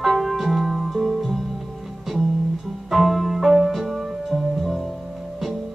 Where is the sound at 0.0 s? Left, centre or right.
Centre.